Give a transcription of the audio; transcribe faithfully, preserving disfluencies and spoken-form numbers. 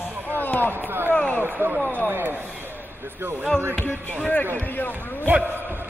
Oh, bro, come on. Let's go. That was a good trick, and then you gotta ruin it.